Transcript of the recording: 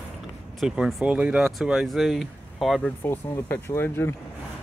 2.4 litre 2AZ hybrid 4-cylinder petrol engine.